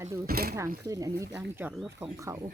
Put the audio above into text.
ดูเส้นทางขึ้นอันนี้ลานจอดรถของเขา